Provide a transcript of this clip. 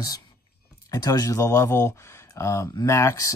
It tells you the level, max.